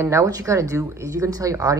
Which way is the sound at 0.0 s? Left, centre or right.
Centre.